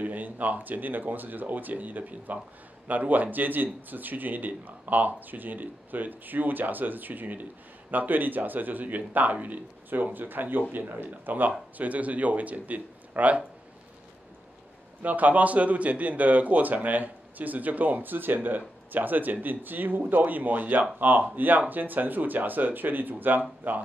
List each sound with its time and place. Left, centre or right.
0.0 s speech: right
15.0 s speech: right